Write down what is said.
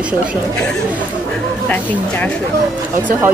收生活。来，给你加水。我最好。